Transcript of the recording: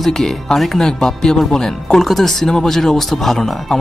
দিকে আরেক নায়ক বাপ্পি আবার বলেন, কলকাতার সিনেমা বাজারের অবস্থা ভালো না।